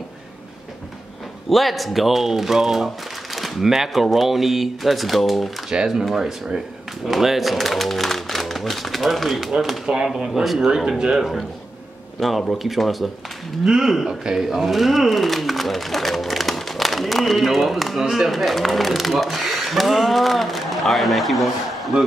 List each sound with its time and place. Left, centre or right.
1.5 s speech: centre
5.7 s speech: centre
9.5 s speech: centre
11.0 s speech: centre
12.2 s speech: centre
18.3 s speech: centre